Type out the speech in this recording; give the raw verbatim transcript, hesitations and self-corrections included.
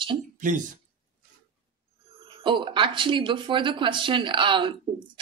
Please. Oh, actually, before the question, um,